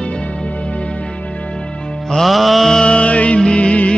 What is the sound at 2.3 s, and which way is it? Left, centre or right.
Mantra, centre.